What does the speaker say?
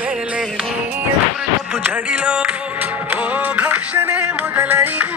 లేని అమృతపు జడిలో ఓ ఘర్షణే మొదలైంది.